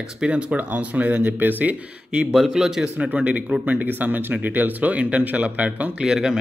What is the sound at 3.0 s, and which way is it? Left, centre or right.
Speech, right.